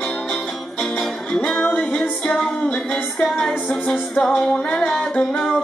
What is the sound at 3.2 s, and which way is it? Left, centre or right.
Music, centre.